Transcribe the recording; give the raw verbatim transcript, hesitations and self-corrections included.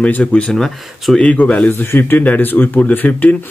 छ क्वेसनमा। सो ए को value is the fifteen, that is we put the fifteen.